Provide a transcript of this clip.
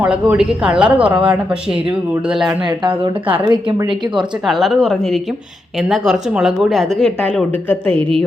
മുളക് പൊടിക്ക് കളറ് കുറവാണ്, പക്ഷേ എരിവ് കൂടുതലാണ് കേട്ടോ. അതുകൊണ്ട് കറി വെക്കുമ്പോഴേക്ക് കുറച്ച് കളറ് കുറഞ്ഞിരിക്കും. എന്നാൽ കുറച്ച് മുളക് പൊടി അത് ഇട്ടാലും ഒടുക്കത്തെ എരിയും.